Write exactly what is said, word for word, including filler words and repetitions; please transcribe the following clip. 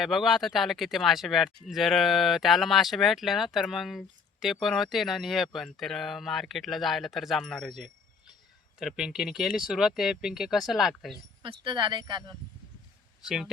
बघू आता त्याला किती मासे भेट. जर अं, त्याला मासे भेटले ना तर मग ते पण होते ना आणि हे पण, तर मार्केटला जायला तर जमणारच आहे. तर पिंकीने केली सुरुवात. ते पिंकी, कसं लागतंय? मस्त झालंय कालवण. शिंगटे.